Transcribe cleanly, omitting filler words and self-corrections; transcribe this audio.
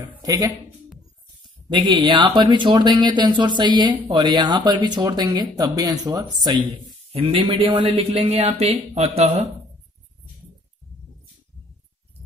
ठीक है, देखिए यहां पर भी छोड़ देंगे तो आंसर सही है और यहां पर भी छोड़ देंगे तब भी आंसर सही है। हिंदी मीडियम वाले लिख लेंगे यहाँ पे अतः।